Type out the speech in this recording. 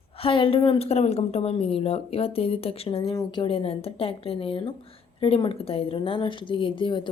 Hi ಎಲ್ರಿಗೂ ನಮಸ್ಕಾರ, welcome to my mini vlog. ಇವತ್ತು ಎದ್ದ ತಕ್ಷಣವೇ ಮುಖ್ಯ ಹೊಡೆಯೋಣ ಅಂತ ಟ್ಯಾಕ್ಟ್ರಿನ ಏನು ರೆಡಿ ಮಾಡ್ಕೊತಾ ಇದ್ರು. ನಾನು ಅಷ್ಟೊತ್ತಿಗೆ ಎದ್ದು ಇವತ್ತು.